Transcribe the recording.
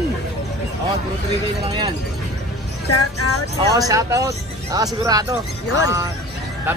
Oh, puro 3K na lang yan. Shout out. Oo, shout out. Ah, sigurado. Yun. Ah,